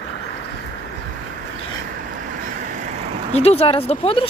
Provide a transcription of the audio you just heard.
Йду зараз до подружки.